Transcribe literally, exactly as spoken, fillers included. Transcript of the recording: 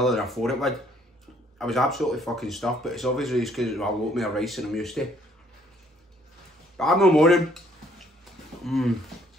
Than I thought it would. I was absolutely fucking stuffed, but it's obviously just because it was a lot more rice than I'm used to. But I'm no moaning. Mmm.